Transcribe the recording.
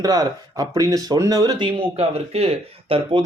அப்படின்னு சொன்னவர் திமுகவிற்கு தற்போது.